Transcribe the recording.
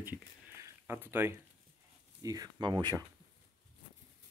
A tutaj ich mamusia.